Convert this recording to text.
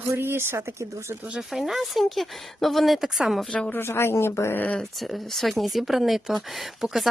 Горіша такі дуже-дуже файнесенькі. Ну, вони так само вже урожай ніби сьогодні зібраний, то показати.